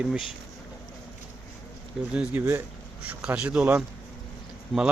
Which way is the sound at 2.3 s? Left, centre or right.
Right.